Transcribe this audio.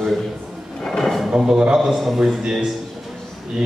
Вам было радостно быть здесь. И